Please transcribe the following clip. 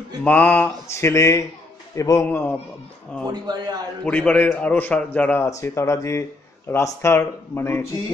মা, ছেলে এবং পরিবারের আরও যারা আছে তারা যে রাস্তার মানে।